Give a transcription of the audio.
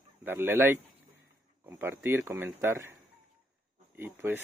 Darle like, compartir, comentar y pues.